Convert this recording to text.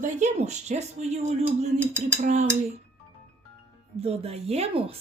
Додаємо ще свої улюблені приправи. Додаємо.